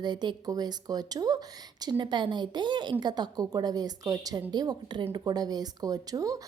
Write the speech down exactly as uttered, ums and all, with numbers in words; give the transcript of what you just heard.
అయితే ఎక్కువ వేసుకోవచ్చు, చిన్న ప్యాన్ అయితే ఇంకా తక్కువ కూడా వేసుకోవచ్చు అండి. ఒకటి రెండు కూడా వేసుకోవచ్చు.